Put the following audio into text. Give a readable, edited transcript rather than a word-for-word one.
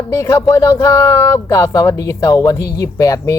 สดีครับพ่อน้องครับ กราบสวัสดีเสาร์วันที่ 28 เม